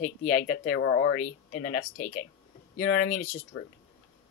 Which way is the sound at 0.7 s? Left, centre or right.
Left.